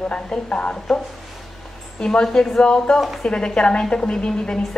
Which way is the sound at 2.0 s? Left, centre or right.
Left.